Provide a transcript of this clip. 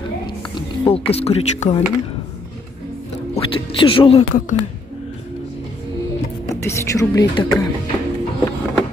Полка с крючками. Ух ты, тяжелая какая. 1000 рублей такая.